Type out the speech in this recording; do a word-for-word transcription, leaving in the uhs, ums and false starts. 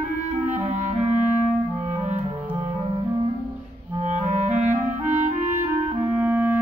(no speech)